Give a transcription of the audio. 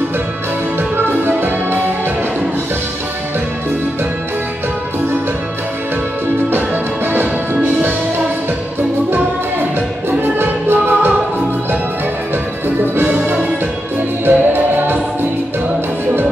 Supieras cómo duele perder tu amor, cuando pierdas que vieras mi corazón.